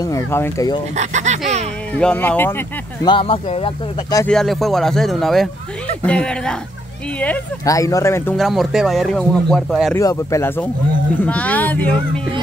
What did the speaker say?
Saben que yo. Sí. Yo no hago nada más que ya casi darle fuego a la sed de una vez. De verdad. ¿Y eso? Ay, no reventó un gran mortero ahí arriba en unos cuartos, ahí arriba, pues pelazón. Ah, Dios mío.